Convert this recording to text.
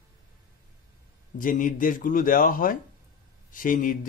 যে নির্দেশগুলো দেওয়া হয় সেই নির্দেশ।